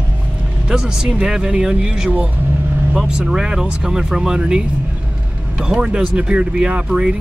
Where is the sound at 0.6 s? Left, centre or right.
Centre.